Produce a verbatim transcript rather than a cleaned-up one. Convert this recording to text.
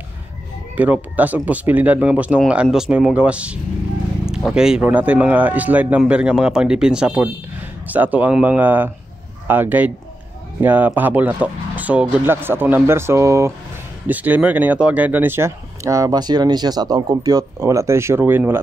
Pero taas og posibilidad mga boss no nga andos may mo gawas. Okay, pero natin mga slide number nga mga pangdepensa pod sa ato ang mga uh, guide nga pahabol na to. So good luck sa atong number. So disclaimer, kaning ato guide ra ni siya. Uh, base ra ni siya sa ato ang compute, wala tay sure win, wala.